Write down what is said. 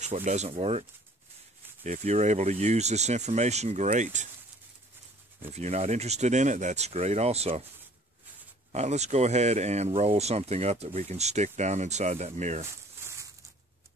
What doesn't work. If you're able to use this information, great. If you're not interested in it, that's great also. All right, let's go ahead and roll something up that we can stick down inside that mirror.